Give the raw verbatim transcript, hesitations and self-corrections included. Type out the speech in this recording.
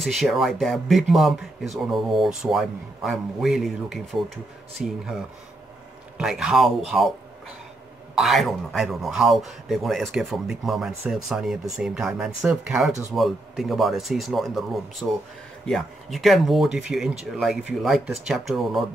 Shit right there. Big Mom is on a roll, so I'm I'm really looking forward to seeing her. Like how how I don't know, I don't know how they're gonna escape from Big Mom and save Sunny at the same time and save Carrot as well. Think about it, she's not in the room. So yeah, you can vote if you enjoy, like if you like this chapter or not.